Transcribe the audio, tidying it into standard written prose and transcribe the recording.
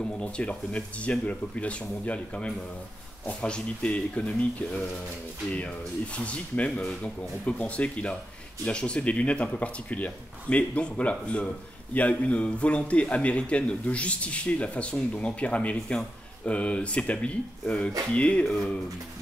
Au monde entier, alors que 9 dixièmes de la population mondiale est quand même en fragilité économique et physique même. Donc on peut penser qu'il a chaussé des lunettes un peu particulières. Mais donc voilà, il y a une volonté américaine de justifier la façon dont l'empire américain s'établit, qui est